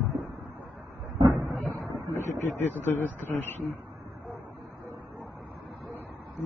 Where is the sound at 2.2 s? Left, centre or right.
Left.